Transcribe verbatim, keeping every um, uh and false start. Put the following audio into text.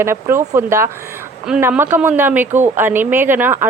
Proof ఉందా, నమ్మకం ఉందా మీకు అని మేఘన.